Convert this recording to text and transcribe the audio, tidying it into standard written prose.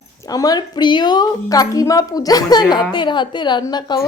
আমার প্রিয় কাকিমা পূজা নাতের হাতে রান্না খাবো।